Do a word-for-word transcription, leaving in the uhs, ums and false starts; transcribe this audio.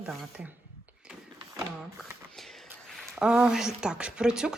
Так. А, так, про цю.